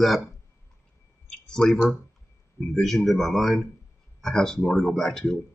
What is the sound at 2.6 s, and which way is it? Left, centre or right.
Speech, centre.